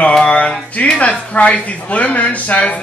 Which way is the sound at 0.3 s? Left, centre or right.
Left.